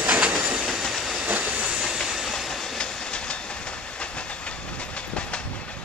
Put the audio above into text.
(no speech)